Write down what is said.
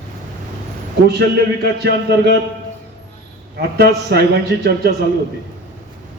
कौशल्य विकासच्या अंतर्गत आताच साहेबांची चर्चा चालू होती.